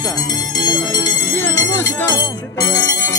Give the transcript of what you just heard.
Mira la música.